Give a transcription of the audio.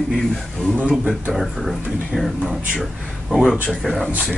Need a little bit darker up in here, I'm not sure, but we'll check it out and see.